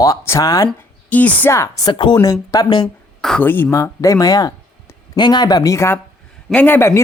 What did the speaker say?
ฉัน一下สักครู่หนึ่งแป๊บหนึ่ง可以吗ได้ไหมอ่ะ ง่ายๆแบบนี้ครับ ง่ายๆแบบนี้。